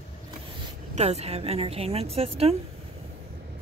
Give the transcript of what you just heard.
It does have entertainment system.